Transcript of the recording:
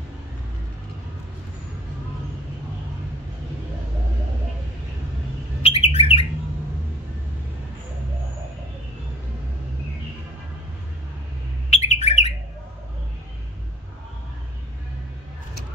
(no speech)